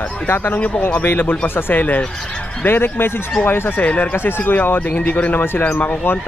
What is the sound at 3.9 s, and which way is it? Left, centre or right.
Speech, left.